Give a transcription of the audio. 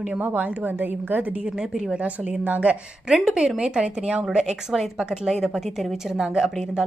வாழ்ந்து வந்த இவங்க திடீர்னு பிரிவதா சொல்லியிருந்தாங்க. ரெண்டு பேருமே தனித்தனியா அவங்களோட எக்ஸ் வலைய பக்கத்துல இதை பத்தி தெரிவிச்சிருந்தாங்க. அப்படி இருந்தாலும்